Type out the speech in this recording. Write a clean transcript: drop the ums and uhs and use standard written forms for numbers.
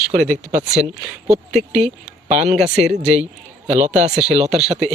করে দেখতে পাচ্ছেন প্রত্যেকটি পান গাছের যেই লতা আছে সেই লতার সাথে।